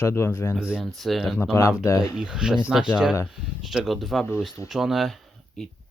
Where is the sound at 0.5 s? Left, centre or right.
Centre.